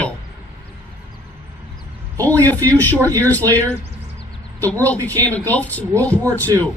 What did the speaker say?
Only a few short years later, the world became engulfed in World War II.